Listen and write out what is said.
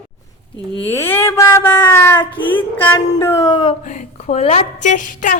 এ বাবা, কি কাণ্ড! খোলার চেষ্টা।